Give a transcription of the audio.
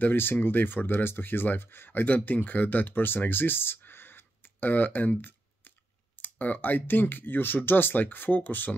every single day for the rest of his life. I don't think that person exists. And I think you should just like focus